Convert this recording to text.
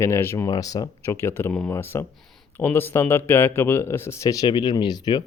Enerjim varsa, çok yatırımım varsa. Onda standart bir ayakkabı seçebilir miyiz diyor.